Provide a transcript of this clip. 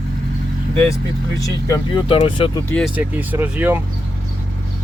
Десь підключити комп'ютер, ось тут є якийсь роз'єм.